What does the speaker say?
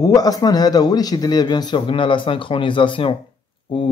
هو أصلا هذا هو اللي تيدير ليا bien sûr قلنا la synchronisation.